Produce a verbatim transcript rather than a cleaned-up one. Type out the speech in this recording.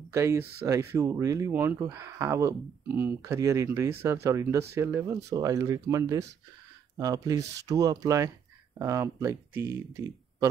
Guys, uh, if you really want to have a um, career in research or industrial level, so I'll recommend this. Uh, please do apply. Um, like the, the